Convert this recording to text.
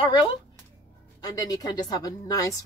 Sorrel, and then you can just have a nice